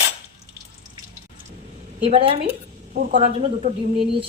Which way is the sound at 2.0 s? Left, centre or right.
Right.